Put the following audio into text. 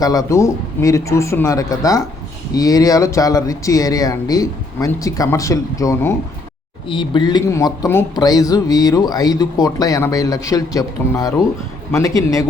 కలదు. మీరు చూస్తున్నారు కదా, ఈ ఏరియాలో చాలా రిచ్ ఏరియా అండి. మంచి కమర్షియల్ జోను. ఈ బిల్డింగ్ మొత్తము ప్రైజ్ వీరు 5,80,00,000 చెప్తున్నారు. మనకి.